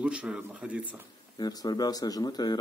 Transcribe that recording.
Лучше находиться. Ir svarbiausia žinutė yra.